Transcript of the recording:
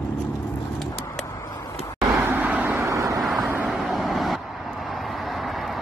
(no speech)